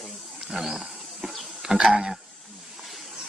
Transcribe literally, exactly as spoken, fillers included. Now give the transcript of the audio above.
เออ ข้างๆเนี่ย